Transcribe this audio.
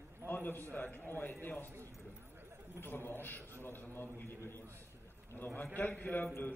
En obstacle, en haie et en steeple, outre-Manche, sous l'entraînement de Willie Mullins. Un nombre incalculable de